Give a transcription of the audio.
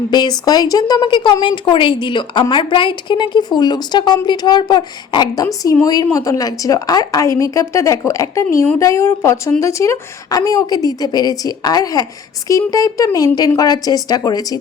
বেশ কয়েকজন তো আমাকে কমেন্ট করেই দিল আমার ব্রাইডকে নাকি ফুল লুকসটা কমপ্লিট হওয়ার পর একদম সিমোইর মতন লাগছিল। আর আই মেকআপটা দেখো, একটা নিউ ডাই ওর পছন্দ ছিল, আমি ওকে দিতে পেরেছি। আর হ্যাঁ, স্কিন টাইপটা মেনটেন করার চেষ্টা করেছি।